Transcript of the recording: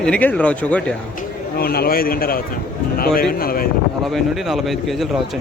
ఎన్ని కేజీలు రావచ్చు ఒకటి? 45 గంట రావచ్చు. 40 45. 40 నుండి 45 కేజీలు రావచ్చు.